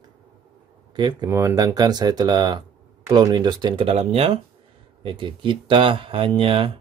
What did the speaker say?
Oke, memandangkan saya telah clone Windows 10 ke dalamnya. Oke, kita hanya